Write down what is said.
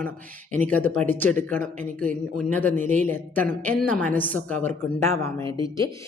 എനിക്കത് പഠിച്ചെടുക്കണം, എനിക്ക് ഉന്നത നിലയിലെത്തണം എന്ന മനസ്സൊക്കെ അവർക്കുണ്ടാവാൻ വേണ്ടിയിട്ട്.